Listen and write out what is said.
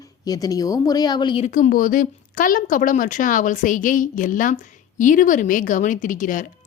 எத்தனையோ முறை அவள் இருக்கும்போது கள்ளம் கபடமற்ற அவள் செய்கை எல்லாம் இருவருமே கவனித்திருக்கிறார்.